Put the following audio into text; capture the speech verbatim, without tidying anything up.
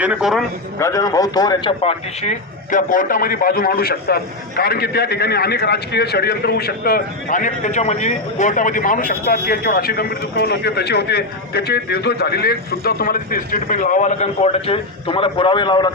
जेणेकरून गजानन भाऊ थोर याच्या पाठीशी त्या कोर्टामध्ये बाजू मांडू शकतात. कारण की त्या ठिकाणी अनेक राजकीय षडयंत्र होऊ शकतं, अनेक त्याच्यामध्ये कोर्टामध्ये मांडू शकतात की याच्यावर असे गंभीर दुखावले होते, तसे होते. त्याचे निर्दोष झालेले सुद्धा तुम्हाला तिथे स्टेटमेंट लावावं लागेल, कोर्टाचे तुम्हाला पुरावे लावावे लागतील.